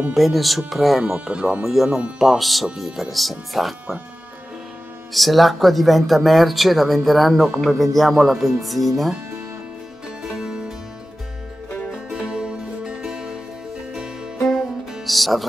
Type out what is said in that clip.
Un bene supremo per l'uomo, io non posso vivere senza acqua. Se l'acqua diventa merce, la venderanno come vendiamo la benzina. Avrà.